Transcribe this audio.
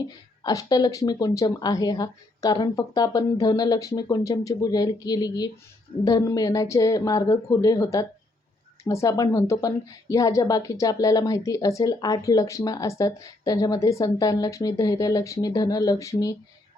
अष्टलक्ष्मी कुंचम आहे हा, कारण फक्त आपण धनलक्ष्मी कुंचमची पूजा केली की धन मिळण्याचे मार्ग खुले होतात असं आपण म्हणतो, पण ह्या ज्या बाकीच्या आपल्याला माहिती असेल 8 लक्ष्म्या असतात, त्यांच्यामध्ये संतानलक्ष्मी, धैर्यलक्ष्मी, धनलक्ष्मी.